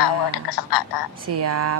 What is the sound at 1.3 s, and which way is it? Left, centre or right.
Speech, right.